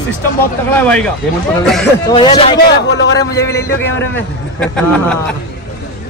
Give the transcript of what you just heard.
System बहुत तगड़ा है भाई का। तो भैया लाइक करें, फॉलो करें, मुझे भी ले लो कैमरे में। हाँ।